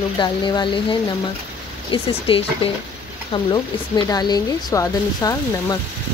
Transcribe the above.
लोग डालने वाले हैं नमक। इस स्टेज पे हम लोग इसमें डालेंगे स्वाद अनुसार नमक।